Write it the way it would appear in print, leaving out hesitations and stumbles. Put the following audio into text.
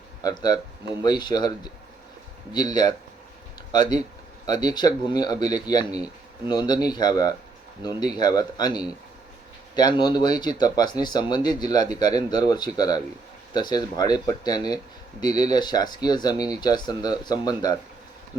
अर्थात मुंबई शहर जिल्ह्यात अधीक्षक भूमी अभिलेख यांनी नोंदी घ्याव्यात आणि त्या नोंदवहीची तपासणी संबंधित जिल्हाधिकाऱ्यांनी दरवर्षी करावी. तसेच भाडेपट्ट्याने दिलेल्या शासकीय जमिनीच्या संबंधात.